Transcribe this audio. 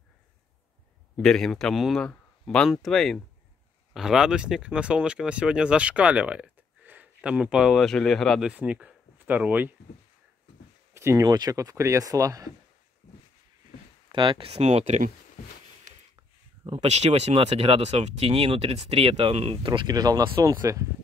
Берген коммуна, Бантвейн. Градусник на солнышко на сегодня зашкаливает. Там мы положили градусник второй. В тенечек, вот в кресло. Так, смотрим. Почти 18 градусов в тени. Ну, 33 это он трошки лежал на солнце.